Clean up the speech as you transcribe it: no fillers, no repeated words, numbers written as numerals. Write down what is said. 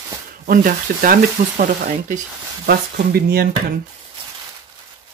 Und dachte, damit muss man doch eigentlich was kombinieren können.